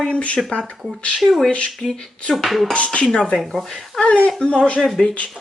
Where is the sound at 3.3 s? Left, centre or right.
Centre.